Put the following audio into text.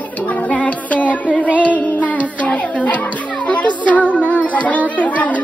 Before I'd separate myself from you after so much suffering.